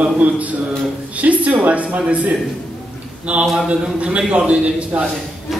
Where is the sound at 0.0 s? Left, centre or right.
Right.